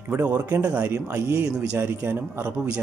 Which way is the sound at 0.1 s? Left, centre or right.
Right.